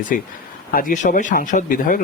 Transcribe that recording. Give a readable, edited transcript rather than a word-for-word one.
আজকে সবাই সাংসদ, বিধায়ক।